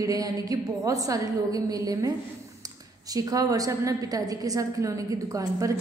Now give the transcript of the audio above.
है, यानी कि बहुत सारे लोग हैं मेले में। शिखा और वर्षा अपने पिताजी के साथ खिलौने की दुकान पर।